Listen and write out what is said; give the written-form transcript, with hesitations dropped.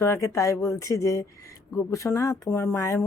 তাই বলছি যে গোপুসোনা, তোমার মায়ের।